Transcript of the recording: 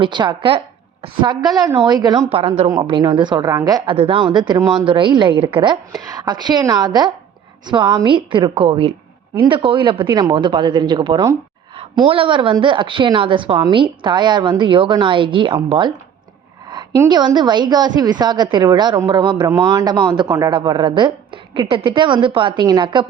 குளிச்சாக்க சகல நோய்களும் பறந்துரும் அப்படின்னு வந்து சொல்கிறாங்க. அதுதான் வந்து திருமாந்துறையில் இருக்கிற அக்ஷயநாத சுவாமி திருக்கோவில். இந்த கோவிலை பற்றி நம்ம வந்து பார்த்து தெரிஞ்சுக்க போகிறோம். மூலவர் வந்து அக்ஷயநாத சுவாமி, தாயார் வந்து யோகநாயகி அம்பாள். இங்கே வந்து வைகாசி விசாக திருவிழா ரொம்ப ரொம்ப பிரம்மாண்டமாக வந்து கொண்டாடப்படுறது. கிட்டத்தட்ட வந்து பார்த்தீங்கன்னாக்க.